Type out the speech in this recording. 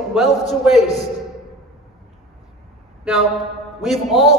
Wealth to waste. Now, we've all